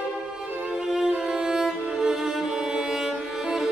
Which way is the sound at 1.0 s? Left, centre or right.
Centre.